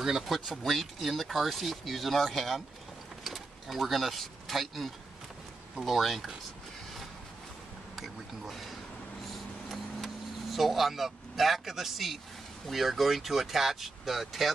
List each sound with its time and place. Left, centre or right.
0.0 s speech: centre
7.9 s speech: centre
9.7 s vehicle: centre
12.6 s speech: centre